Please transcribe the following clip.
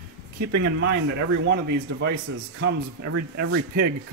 Keeping in mind that every one of these devices comes, every pig